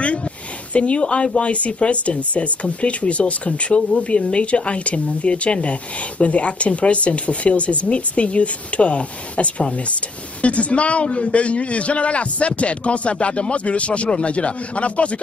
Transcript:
The new IYC president says complete resource control will be a major item on the agenda when the acting president fulfills his Meet the Youth tour as promised. It is now a generally accepted concept that there must be restructuring of Nigeria. And of course, you